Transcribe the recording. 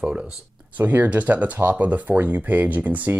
Photos. So here, just at the top of the For You page, you can see